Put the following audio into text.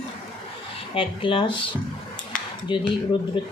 এক গ্লাস যদি রৌদ্র।